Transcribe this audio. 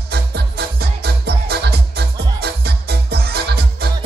(no speech)